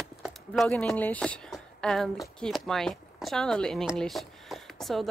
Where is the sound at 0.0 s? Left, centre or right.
Centre.